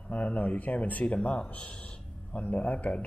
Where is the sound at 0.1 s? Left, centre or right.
Left.